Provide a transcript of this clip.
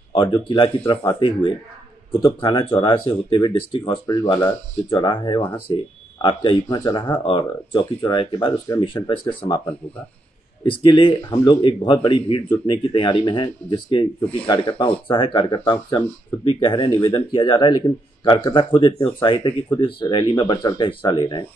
और जो किला की तरफ आते हुए कुतुबखाना चौराहे से होते हुए डिस्ट्रिक्ट हॉस्पिटल वाला जो चौराहा है वहाँ से आपका युकमा चौराहा और चौकी चौराहे के बाद उसका मिशन पर इसका समापन होगा। इसके लिए हम लोग एक बहुत बड़ी भीड़ जुटने की तैयारी में हैं, जिसके क्योंकि कार्यकर्ता उत्साह है, कार्यकर्ताओं से हम खुद भी कह रहे हैं, निवेदन किया जा रहा है, लेकिन कार्यकर्ता खुद इतने उत्साहित है कि खुद इस रैली में बढ़ चढ़ कर हिस्सा ले रहे हैं।